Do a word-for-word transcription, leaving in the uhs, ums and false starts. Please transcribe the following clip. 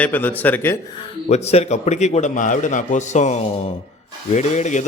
అయిపోయింది వచ్చేసరికి. వచ్చేసరికి అప్పటికి కూడా మా ఆవిడ నా కోసం వేడివేడిగా ఏదో.